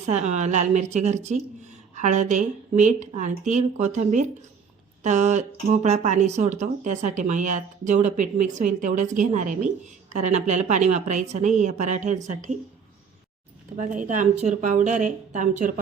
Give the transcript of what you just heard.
लाल मिरची घरची, हळद आहे, मीठ आणि तीळ, कोथिंबीर. तर भोपळा पाणी सोडतो, त्यासाठी मग यात जेवढं पीठ मिक्स होईल तेवढंच घेणार आहे मी, कारण आपल्याला पाणी वापरायचं नाही या पराठ्यांसाठी. तर बघा, इथं आमचूर पावडर आहे. तर आमचूर.